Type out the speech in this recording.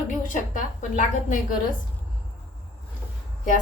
घेऊ शकता, पण लागत नाही गरज.